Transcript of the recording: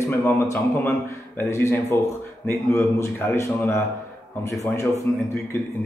Mal, wenn wir zusammenkommen, weil es ist einfach nicht nur musikalisch, sondern auch haben sich Freundschaften entwickelt.